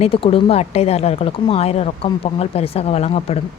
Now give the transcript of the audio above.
அனைத்து குடும்ப அட்டைதாரர்களுக்கும் 1000 ரொக்கம் பொங்கல் பரிசாக வழங்கப்படும்.